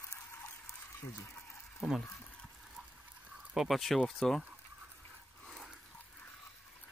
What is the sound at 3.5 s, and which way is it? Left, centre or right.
Speech, centre.